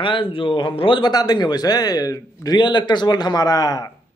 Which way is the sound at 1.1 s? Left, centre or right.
Left.